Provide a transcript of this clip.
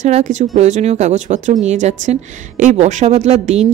ছাড়া কিছু প্রয়োজনীয় কাগজপত্র নিয়ে যাচ্ছেন। এই বর্ষা বাদলার দিন।